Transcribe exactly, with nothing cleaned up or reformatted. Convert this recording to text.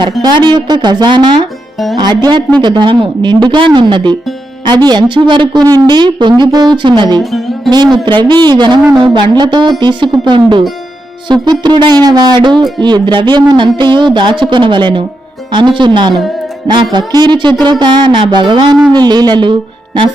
సర్కారు యొక్క ఖజానా ఆధ్యాత్మిక ధనము నిండుగా నున్నది. అది అంచు వరకు నిండి పొంగిపోవుచున్నది. నేను త్రవ్వి ఈ ధనమును బండ్లతో తీసుకుపొండు. సుపుత్రుడైన వాడు ఈ ద్రవ్యమునంతయు దాచుకొనవలెను అనుచున్నాను. నా ఫకీరు చతురత, నా భగవానుని లీలలు, నా.